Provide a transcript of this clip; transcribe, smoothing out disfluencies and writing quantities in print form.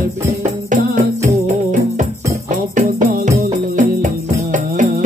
عندكم أفضل الغلمان.